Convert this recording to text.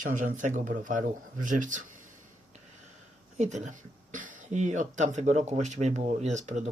Książęcego Browaru w Żywcu. I tyle. I od tamtego roku właściwie jest.